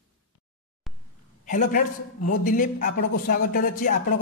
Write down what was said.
Hello friends, ମୁଁ ଦିଲ୍ଲୀପ ଆପଣଙ୍କୁ ସ୍ୱାଗତ ଜଣାଉଛି ଆପଣଙ୍କ।